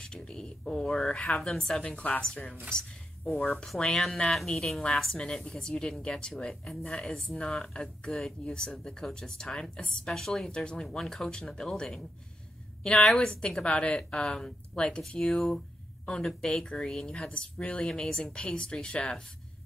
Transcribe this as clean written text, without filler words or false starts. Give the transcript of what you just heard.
Duty or have them sub in classrooms or plan that meeting last minute because you didn't get to it. And that is not a good use of the coach's time, especially if there's only one coach in the building. You know, I always think about it like if you owned a bakery and you had this really amazing pastry chef.